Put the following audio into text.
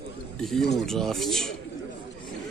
I Himo Džafić.